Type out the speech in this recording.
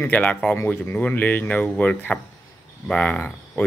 កីឡាករមួយចំនួនលេងនៅ World Cup បាទ។